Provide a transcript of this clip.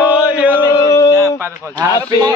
Happy.